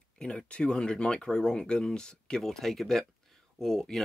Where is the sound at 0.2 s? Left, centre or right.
Left.